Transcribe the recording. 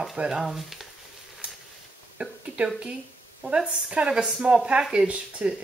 But okie dokie. Well, that's kind of a small package to.